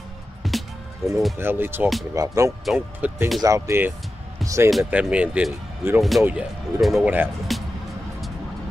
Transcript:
Don't know what the hell they talking about. Don't put things out there saying that that man did it. We don't know yet. We don't know what happened.